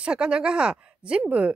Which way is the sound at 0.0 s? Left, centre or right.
Centre.